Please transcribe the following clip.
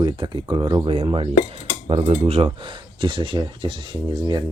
Takiej kolorowej emalii bardzo dużo. Cieszę się niezmiernie.